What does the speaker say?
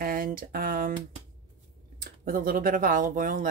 And with a little bit of olive oil and